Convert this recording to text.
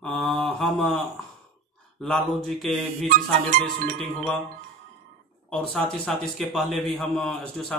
हम लालू जी के भी दिशा निर्देश मीटिंग हुआ और साथ ही साथ इसके पहले भी हम SDO साहब।